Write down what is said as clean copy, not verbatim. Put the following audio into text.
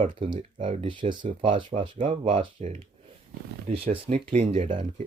పడుతుంది. Dishes fast ఫాస్ట్గా wash చేయాలి, డిషెస్ని క్లీన్ చేయడానికి.